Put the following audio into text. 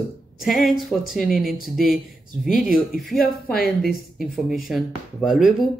Thanks for tuning in today's video. If you have find this information valuable,